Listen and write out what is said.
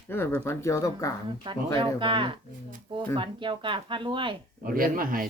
ยังไงไปฝันเกี่ยวกับกลาง ฝันเกี่ยวกาปูฝันเกี่ยวกาพารวย เอาเหรียญมาให้